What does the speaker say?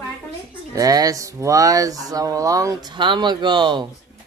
This was a long time ago.